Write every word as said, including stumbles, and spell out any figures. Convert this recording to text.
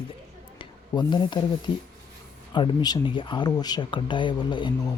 ಒಂದನೇ ತರಗತಿ ಅಡ್ಮಿಷನ್ಗೆ ಆರು ವರ್ಷ ಕಡ್ಡಾಯವಲ್ಲ ಎನ್ನುವ.